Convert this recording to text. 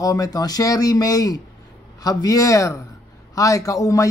Comment, no? Sherry May Javier. Hi, kaumay.